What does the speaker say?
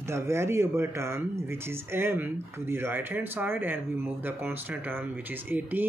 the variable term, which is m, to the right hand side, and we move the constant term, which is 18,